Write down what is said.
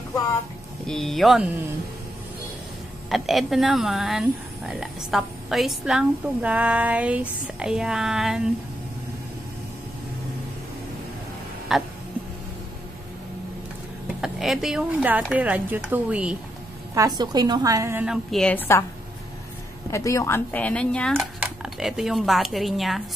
Yon. At eto naman, wala, stop toys lang to guys. Ayan. At eto yung dati radyo to eh. Kaso kinuha na ng pyesa. Ito yung antena niya. At ito yung battery niya.